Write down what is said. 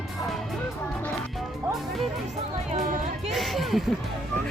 Aferin sana ya.